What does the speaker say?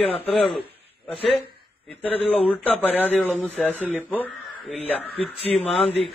അത്രേ ഉള്ളൂ. പക്ഷെ ഇത്തരത്തിലുള്ള ഉൾട്ട പരാതികളൊന്നും സ്റ്റേഷനിൽ ഇപ്പോ ഇല്ല. പിച്ചി മാന്തി.